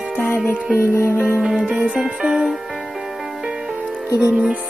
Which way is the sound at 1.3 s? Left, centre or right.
Centre.